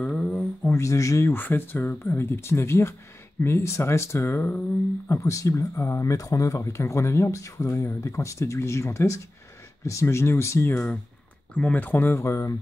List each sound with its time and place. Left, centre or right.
0.0 s a sound: centre
0.7 s speech: left
1.3 s speech: left
11.5 s speech: centre; by 12.5 s left